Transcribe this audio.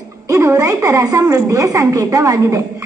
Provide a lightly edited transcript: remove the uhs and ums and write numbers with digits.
ಇದು ರೈತರ ಸಮೃದ್ಧಿಯ ಸಂಕೇತವಾಗಿದೆ.